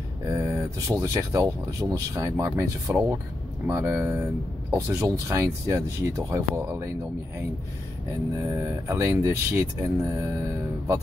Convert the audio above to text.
Ten slotte zegt het al, zonneschijn maakt mensen vrolijk. Maar als de zon schijnt, ja, dan zie je toch heel veel ellende om je heen. En ellende, shit en wat.